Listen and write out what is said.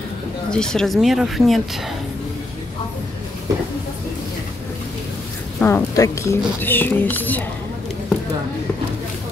Здесь размеров нет. А, вот такие вот еще есть.